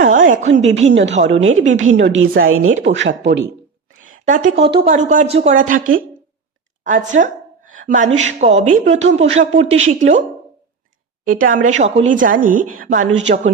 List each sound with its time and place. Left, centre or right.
0.0 s a woman's voice: right
1.8 s a woman's voice: right
4.0 s a woman's voice: right
6.8 s a woman's voice: right
11.3 s a woman's voice: right